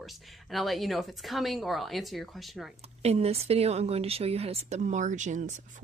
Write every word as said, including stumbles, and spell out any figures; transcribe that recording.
And I'll let you know if it's coming, or I'll answer your question right now. In this video, I'm going to show you how to set the margins.